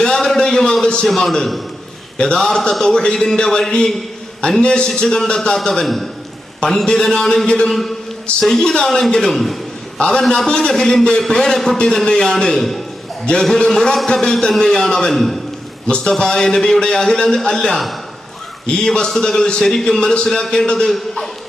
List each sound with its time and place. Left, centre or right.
0.0 s a sound: centre
1.0 s a man's voice: centre
2.1 s a man's voice: centre
7.7 s a man's voice: centre
15.9 s a man's voice: centre